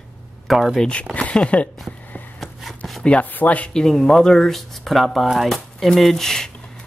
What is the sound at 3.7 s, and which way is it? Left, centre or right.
Speech, centre.